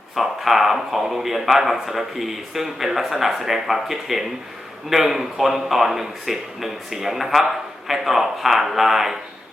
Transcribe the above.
สอบถามของโรงเรียนบ้านวังสารพี ซึ่งเป็นลักษณะแสดงความคิดเห็น 1 คนต่อ 1 สิทธิ์ 1 เสียงนะครับ ให้ตอบผ่านไลน์